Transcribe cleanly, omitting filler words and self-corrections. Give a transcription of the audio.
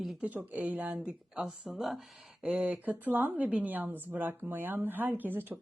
Birlikte çok eğlendik aslında. Katılan ve beni yalnız bırakmayan herkese çok